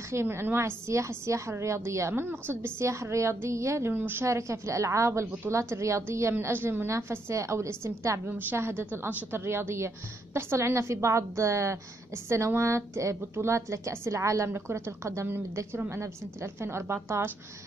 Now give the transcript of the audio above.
الأخير من أنواع السياحة السياحة الرياضية. ما المقصود بالسياحة الرياضية؟ للمشاركة في الألعاب والبطولات الرياضية من أجل المنافسة أو الاستمتاع بمشاهدة الأنشطة الرياضية. تحصل عندنا في بعض السنوات بطولات لكأس العالم لكرة القدم اللي متذكرهم أنا بسنة 2014.